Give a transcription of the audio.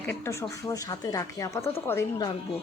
প্যাকেটটা সবসময় সাথে রাখি, আপাতত কদিন রাখবো।